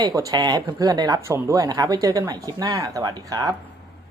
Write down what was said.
กดแชร์ให้เพื่อนๆได้รับชมด้วยนะครับไว้เจอกันใหม่คลิปหน้าสวัสดีครับ